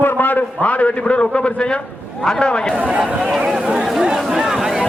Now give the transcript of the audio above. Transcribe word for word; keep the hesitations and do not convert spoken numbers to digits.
மாடு மாடு வெட்டி போட்டு ரொக்க பரிசையா அண்டா வாங்கி.